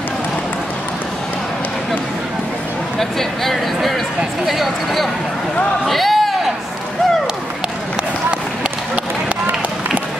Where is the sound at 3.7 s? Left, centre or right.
Centre.